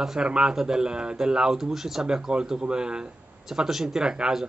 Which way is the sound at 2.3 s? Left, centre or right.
Centre.